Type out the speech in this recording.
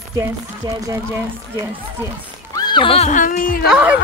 Yes, yes, yes, yes, yes, yes. ¿Qué pasó? Ah, amiga. Ay,